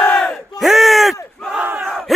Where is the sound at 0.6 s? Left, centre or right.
Centre.